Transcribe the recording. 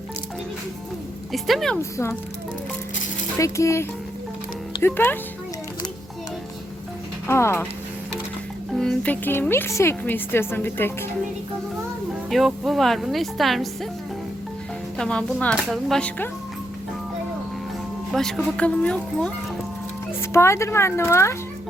İstemiyor musun? Peki Hüper? Hayır, milkshake. Aa. Peki milkshake mi istiyorsun bir tek? Amerikalı var mı? Yok, bu var. Bunu ister misin? Tamam, bunu atalım. Başka? Yok. Başka bakalım yok mu? Spider-Man'li var.